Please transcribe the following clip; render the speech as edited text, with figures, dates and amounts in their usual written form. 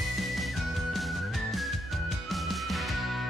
(no speech)